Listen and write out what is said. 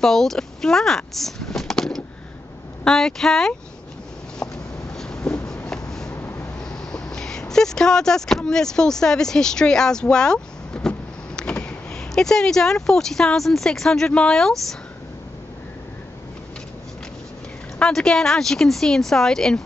Fold flat. Okay. This car does come with its full service history as well. It's only done 40,600 miles. And again, as you can see inside, in